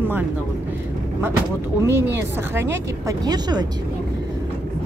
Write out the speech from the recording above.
Нормально вот. Вот умение сохранять и поддерживать.